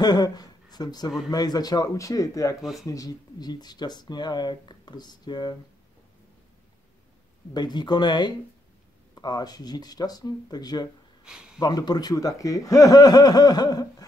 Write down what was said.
Jsem se od May začal učit, jak vlastně žít šťastně a jak prostě být výkonnej a žít šťastně. Takže vám doporučuju taky.